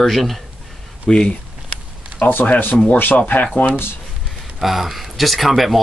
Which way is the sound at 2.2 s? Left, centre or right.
Left.